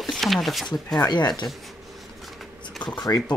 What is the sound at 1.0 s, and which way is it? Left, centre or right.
Speech, left.